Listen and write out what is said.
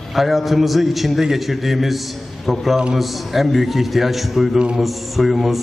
Hayatımızı içinde geçirdiğimiz toprağımız, en büyük ihtiyaç duyduğumuz suyumuz.